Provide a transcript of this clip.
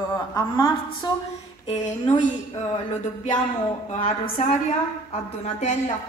A marzo e noi lo dobbiamo a Rosaria, a Donatella, a